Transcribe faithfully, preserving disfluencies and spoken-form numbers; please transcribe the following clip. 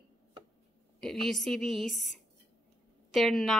If you see these, they're not.